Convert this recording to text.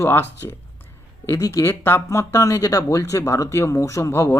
আসছে। এদিকে তাপমাত্রা নিয়ে যেটা বলছে ভারতীয় মৌসম ভবন।